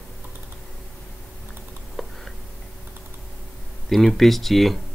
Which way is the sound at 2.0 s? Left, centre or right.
Centre.